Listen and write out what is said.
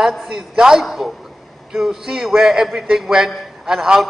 Nancy's guidebook to see where everything went and how.